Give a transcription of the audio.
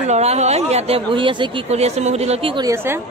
ল'ৰা হয়, ইয়াতে বহি আছে, কি কৰি আছে মই সুধিলো, কি কৰি আছে?